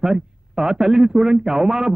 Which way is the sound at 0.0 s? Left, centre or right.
Centre.